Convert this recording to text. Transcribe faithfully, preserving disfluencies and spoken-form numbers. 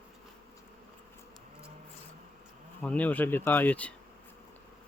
Вони вже літають.